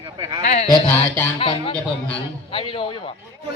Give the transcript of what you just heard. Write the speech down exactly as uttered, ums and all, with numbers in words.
แต่ถาอาจารย์ก่อนจะเพิ่มหัง ถ่ายวิดีโออยู่บ่